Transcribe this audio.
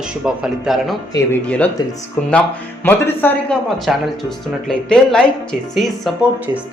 శుభ ఫలితాలను ఈ వీడియోలో తెలుసుకుందాం. మొదటిసారిగా మా ఛానల్ చూస్తున్నట్లయితే లైక్ చేసి సపోర్ట్ చేస్తూ.